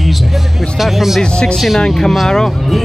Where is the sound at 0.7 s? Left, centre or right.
Centre.